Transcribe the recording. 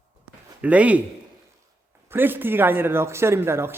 레이 프레스티지가 아니라 럭셔리입니다.